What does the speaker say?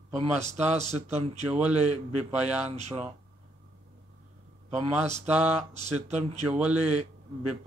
په ما ستا ستم چې ولې بې پایان شو، په ما ستا ستم چې ولې بې.